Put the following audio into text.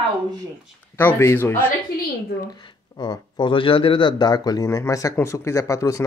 Hoje, gente. Talvez hoje. Olha que lindo. Ó, faltou a geladeira da Dako ali, né? Mas se a Consul quiser patrocinar.